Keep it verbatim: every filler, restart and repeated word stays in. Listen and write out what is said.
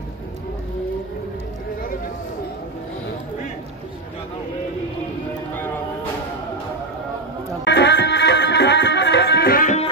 (no speech)